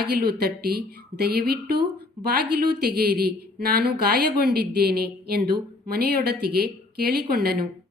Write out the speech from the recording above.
ಬಾಗಿಲು ತಟ್ಟಿ, "ದಯವಿಟ್ಟು ಬಾಗಿಲು ತೆಗೆಯಿರಿ, ನಾನು ಗಾಯಗೊಂಡಿದ್ದೇನೆ" ಎಂದು ಮನೆಯೊಡತಿಗೆ ಕೇಳಿಕೊಂಡನು.